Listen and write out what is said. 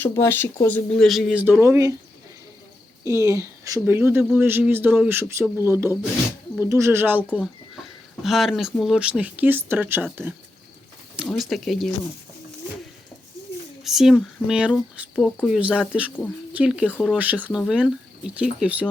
Щоб ваші кози були живі, здорові, і щоб люди були живі, здорові, щоб все було добре. Бо дуже жалко гарних молочних кіз втрачати. Ось таке діло. Всім миру, спокою, затишку, тільки хороших новин і тільки всього.